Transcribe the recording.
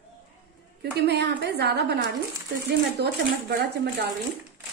क्योंकि मैं यहाँ पे ज्यादा बना रही हूँ तो इसलिए मैं 2 चम्मच बड़ा चम्मच डाल रही हूँ।